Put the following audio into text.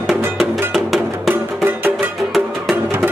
(no speech)